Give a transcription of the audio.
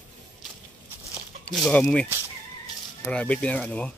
Nagawa mo, may. Rabbit, pinaka ano mo?